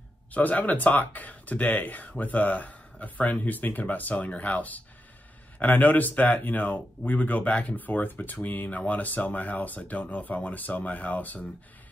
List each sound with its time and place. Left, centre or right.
0.3 s speech: left